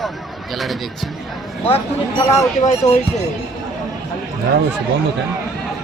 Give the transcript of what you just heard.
Gallery দেখছেন। কয়েক minute খেলা অতিবাহিত হয়েছে। বন্ধ কেন?